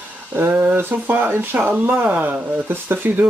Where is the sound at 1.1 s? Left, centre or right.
Right.